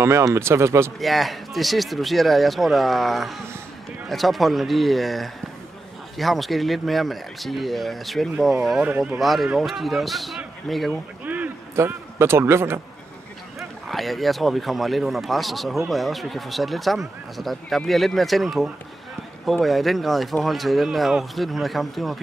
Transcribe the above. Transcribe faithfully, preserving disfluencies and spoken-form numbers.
Mere om de tre første pladser? Ja, det sidste du siger der, jeg tror, der er topholdene, de, de har måske lidt mere, men jeg vil sige, Svendborg og Otterup og Varde i vores, de er da også mega gode. Tak. Hvad tror du, det bliver for en kamp? Ej, jeg, jeg tror, vi kommer lidt under pres, og så håber jeg også, vi kan få sat lidt sammen. Altså, der, der bliver lidt mere tænding på, håber jeg i den grad i forhold til den der Aarhus nitten hundrede kamp. Det var.